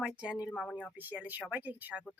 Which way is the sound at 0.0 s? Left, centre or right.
Centre.